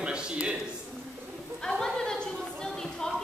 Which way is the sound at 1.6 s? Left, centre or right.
Centre.